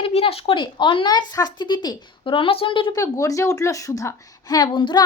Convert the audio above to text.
বিনাশ করে অন্যায়ের শাস্তি দিতে রণচণ্ডী রূপে গর্জে উঠল সুধা। হ্যাঁ বন্ধুরা।